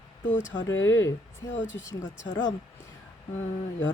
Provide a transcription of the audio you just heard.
또 저를 세워주신 것처럼.